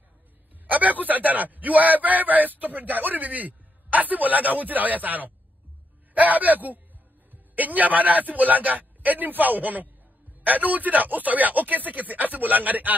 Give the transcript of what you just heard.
Abeku Santana, you are a very very stupid guy. What do you mean? Asi Bolanga ho nti na ɔyɛ saa no. Abeku, nneɛma na Asi Bolanga enim fa wo ho no. Ɛno nti na wosɔre a wokesekese Asi Bolanga de.